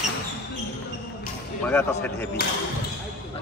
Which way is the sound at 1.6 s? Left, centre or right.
Centre.